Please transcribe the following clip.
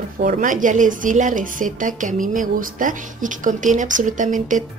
Forma. Ya les di la receta que a mí me gusta y que contiene absolutamente